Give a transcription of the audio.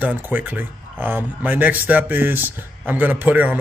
Done quickly. My next step is I'm going to put it on.